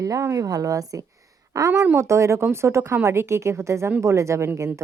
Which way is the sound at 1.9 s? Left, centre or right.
Right.